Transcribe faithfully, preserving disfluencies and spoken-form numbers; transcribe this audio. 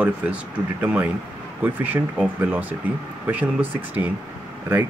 Orifice to determine coefficient of velocity. Question number sixteen, write.